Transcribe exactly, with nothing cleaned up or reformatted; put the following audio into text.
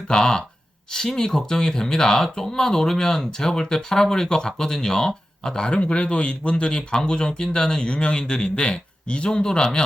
심히 걱정이 됩니다. 좀만 오르면 제가 볼 때 팔아버릴 것 같거든요. 아, 나름 그래도 이분들이 방구 좀 낀다는 유명인들인데 이 정도라면.